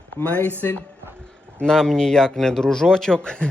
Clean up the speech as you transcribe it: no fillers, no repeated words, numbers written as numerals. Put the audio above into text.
Мейсель. Нам ніяк не дружочок.